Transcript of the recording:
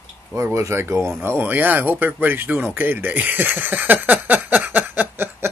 Where was I going? Oh, yeah, I hope everybody's doing okay today.